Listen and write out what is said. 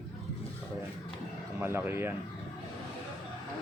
Sasakyan. Kung malaki yan.